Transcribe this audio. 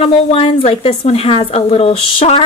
Animal ones, like this one has a little shark.